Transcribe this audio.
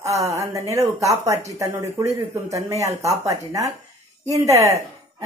அந்த நிலவு காப்பாற்றி தன்னுடைய குளிர்விக்கும் தன்மையால் காப்பாற்றினால் இந்த